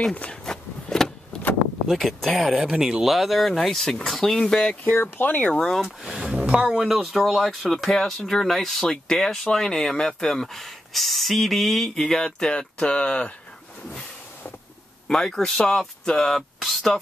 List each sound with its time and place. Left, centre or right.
0.1 s speech: left
0.5 s a sound: centre
1.9 s speech: centre
2.5 s speech: centre
4.8 s speech: left
5.5 s speech: centre
6.3 s speech: right
6.9 s speech: centre; by 13.3 s left
15.0 s speech: centre
16.3 s speech: centre